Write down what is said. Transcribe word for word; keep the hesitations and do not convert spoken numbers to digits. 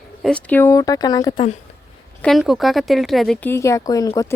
ಎಷ್ಟು ಕ್ಯೂಟಾಗಿ ಕಾಣಕತ್ತಾನ. ಕಣ್ ಕುಕ್ಕಾಕತ್ತಿಲ್ರಿ ಅದಕ್ಕೆ ಈಗ ಯಾಕೋ ಏನು ಗೊತ್ತಿಲ್ಲ.